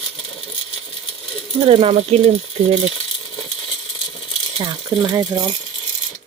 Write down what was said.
ก็เลยมาเมื่อกี้ลืมถือเหล็ก ฉากขึ้นมาให้พร้อม